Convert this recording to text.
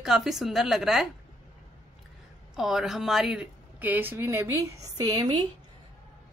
काफी सुंदर लग रहा है। और हमारी केशवी ने भी सेम ही।